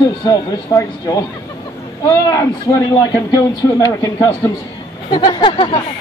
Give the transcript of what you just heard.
So selfish, thanks, John. Oh, I'm sweating like I'm going through American customs.